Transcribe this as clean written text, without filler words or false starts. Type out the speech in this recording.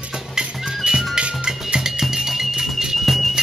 (no speech)